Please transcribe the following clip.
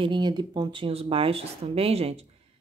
Carreirinha de pontinhos baixos também, gente.